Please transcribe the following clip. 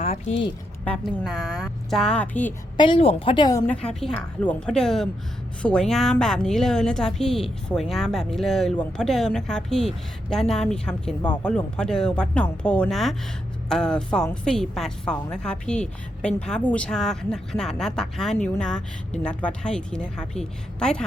พี่แป๊บหนึ่งนะจ้าพี่เป็นหลวงพ่อเดิมนะคะ พี่ค่ะหลวงพ่อเดิม สวยงามแบบนี้เลยนะจ๊ะพี่สวยงามแบบนี้เลย หลวงพ่อเดิมนะคะ พี่ด้านหน้ามีคำเขียนบอกว่าหลวงพ่อเดิมวัดหนองโพนะ2482นะคะ พี่เป็นพระบูชาขนาดหน้าตัก 5 นิ้วนะเดี๋ยวนัดวัดให้อีกทีนะคะ พี่ใต้ฐาน